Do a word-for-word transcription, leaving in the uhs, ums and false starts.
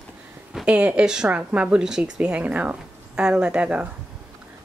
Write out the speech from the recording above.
And it shrunk. My booty cheeks be hanging out. I had to let that go.